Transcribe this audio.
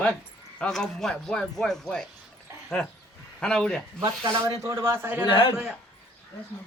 बघ हा, boy boy boy boy. हा, हा ना उड्या. बदकालावर थोडं वासायला उड्या. लागतोय.